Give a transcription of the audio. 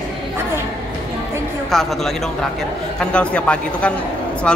Oke, thank you. Kak, satu lagi dong terakhir. Kan kalau setiap pagi itu kan selalu